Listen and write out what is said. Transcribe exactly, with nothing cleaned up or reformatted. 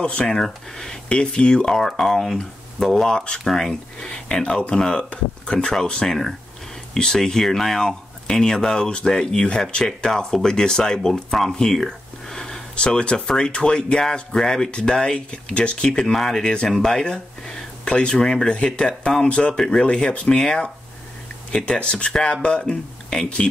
Center if you are on the lock screen and open up Control Center. You see here now, any of those that you have checked off will be disabled from here. So it's a free tweak, guys. Grab it today. Just keep in mind it is in beta. Please remember to hit that thumbs up. It really helps me out. Hit that subscribe button and keep